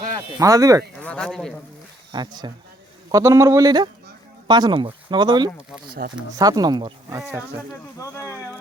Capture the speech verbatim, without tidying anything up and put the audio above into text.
মাথা দিবে? আচ্ছা, কত নম্বর বললি এটা? পাঁচ নম্বর না কত বললি? সাত নম্বর। আচ্ছা আচ্ছা।